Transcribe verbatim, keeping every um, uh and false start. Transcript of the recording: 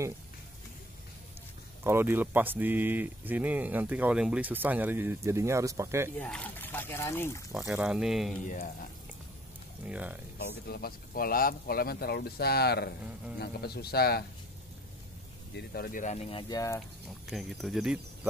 Kalau dilepas di sini nanti kalau yang beli susah nyari, jadinya harus pakai. Iya, pakai running. Pakai running. Iya. Iya. Kalau kita lepas ke kolam, kolamnya terlalu besar, mm-hmm. nangkepnya susah. Jadi taruh di running aja. Oke gitu. Jadi.